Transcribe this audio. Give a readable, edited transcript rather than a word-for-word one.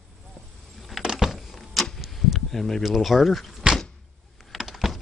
And maybe a little harder.